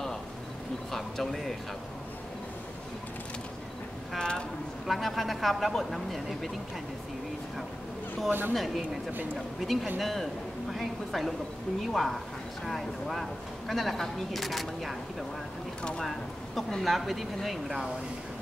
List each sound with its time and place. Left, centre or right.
0.9 s speech: centre
4.2 s speech: centre
4.8 s speech: centre
8.3 s speech: right
8.5 s a woman's voice: centre
16.0 s speech: centre